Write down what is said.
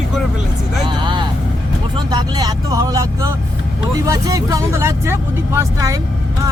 করে ফেলেছি, তাই তো? হ্যাঁ, পোষণ থাকলে এত ভালো লাগতো। প্রদীপ আছে, একটু আনন্দ লাগছে। প্রদীপ ফার্স্ট টাইম।